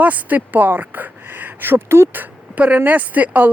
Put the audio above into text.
Парк, щоб тут перенести.